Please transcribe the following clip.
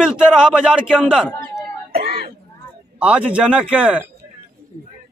मिलते रहा बाजार के अंदर। आज जनक।